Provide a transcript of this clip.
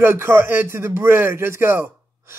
Car into the bridge. Let's go.